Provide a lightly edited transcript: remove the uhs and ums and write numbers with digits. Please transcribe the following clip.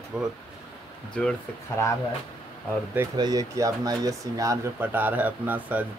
बहुत जोर से खराब है। और देख रही है कि अपना ये सिंगार जो पटा रहा है अपना सज।